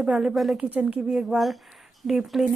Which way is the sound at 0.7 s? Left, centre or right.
Right.